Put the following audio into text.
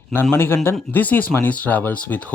நான் Manikandan. This is Mani's Travels with.